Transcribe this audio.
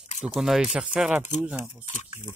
Donc on avait fait faire la pelouse, hein, pour ceux qui veulent.